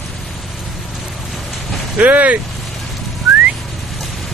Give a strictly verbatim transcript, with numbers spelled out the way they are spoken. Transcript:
Hey!